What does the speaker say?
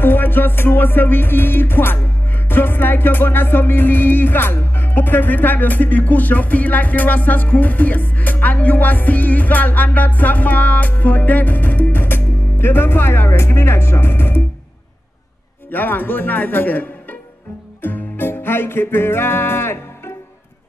Boy, just know say we equal. Just like you're gonna some illegal. But every time you see the kush, you feel like the Rasta screw face. And you a seagull, and that's a mark for death. Give a fire, give me next shot. Yeah, man, good night again. I keep it right.